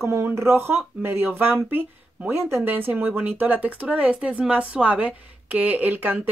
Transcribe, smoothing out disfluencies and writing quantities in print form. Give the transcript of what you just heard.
Como un rojo medio vampy, muy en tendencia y muy bonito. La textura de este es más suave que el